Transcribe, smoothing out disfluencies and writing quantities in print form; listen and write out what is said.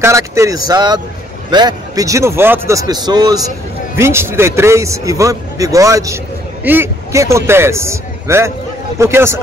Caracterizado, né? Pedindo voto das pessoas, 2033, Ivan Bigode. E o que acontece, né? Porque